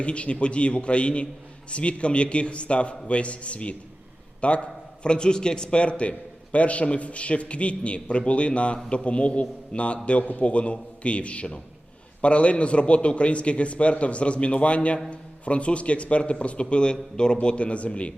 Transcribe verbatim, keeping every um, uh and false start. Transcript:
Трагічні події в Україні, свідком яких став весь світ. Так, французькі експерти першими ще в квітні прибули на допомогу на деокуповану Київщину. Паралельно з роботою українських експертів з розмінування, французькі експерти приступили до роботи на землі.